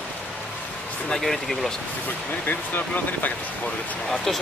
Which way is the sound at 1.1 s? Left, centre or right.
Centre.